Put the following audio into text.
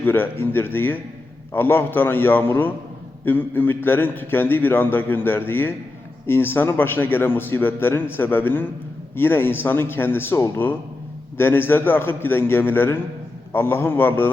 Göre indirdiği, Allah-u Teala'nın yağmuru ümitlerin tükendiği bir anda gönderdiği, insanın başına gelen musibetlerin sebebinin yine insanın kendisi olduğu, denizlerde akıp giden gemilerin Allah'ın varlığına